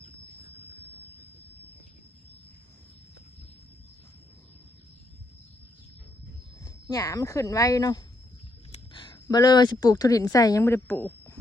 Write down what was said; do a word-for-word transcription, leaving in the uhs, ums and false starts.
หญ้ามันขึ้นไวเนาะ บ่เลยว่าสิปลูกถั่วดินใส่ยังไม่ได้ปลูก